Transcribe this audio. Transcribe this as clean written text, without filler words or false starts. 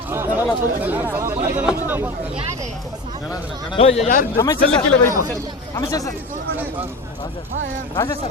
அமைச்சர் கீழே வைப்போம். அமைச்சர் சார், ராஜா சார்.